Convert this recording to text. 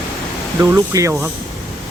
ดูลูกเกลียวครับ